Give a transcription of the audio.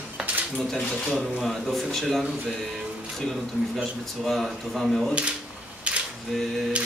הוא נותן את הטון, הוא הדופק שלנו, והוא התחיל לנו את המפגש בצורה טובה מאוד.